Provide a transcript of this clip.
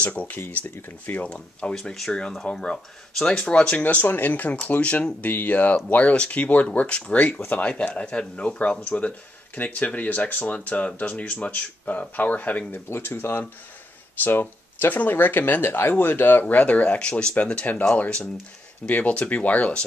Physical keys that you can feel, and always make sure you're on the home row. So thanks for watching this one. In conclusion, the wireless keyboard works great with an iPad. I've had no problems with it. Connectivity is excellent. Doesn't use much power having the Bluetooth on. So definitely recommend it. I would rather actually spend the $10 and be able to be wireless.